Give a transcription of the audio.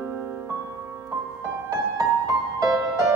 (no speech)